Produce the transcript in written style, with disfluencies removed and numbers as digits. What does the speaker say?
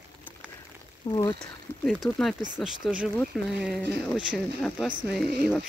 Вот. И тут написано, что животные очень опасные и вообще.